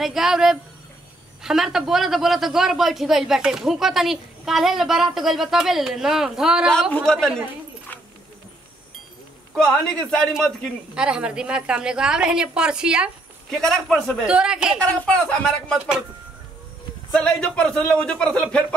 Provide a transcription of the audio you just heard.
अरे गाँव रे हमार तो बोलत बोलत घर बैठ गइल बाटे, भूको तनी काल्हे ले बारात गइल बा तबे ले ले न धर। का भुगतनी? कहानी के साड़ी मत किन। अरे हमर दिमाग काम नहीं आव रहने परछिया। केकरा के परसबे? तोरा के। केकरा के परस? हमारा के मत परस। सलाई जो परस ले, वो जो परस ले, फिर।